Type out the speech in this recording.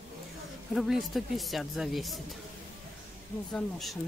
Рублей 150 завесит. Ну, заношенный.